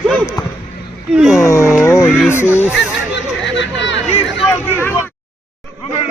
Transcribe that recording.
ও Yusuf.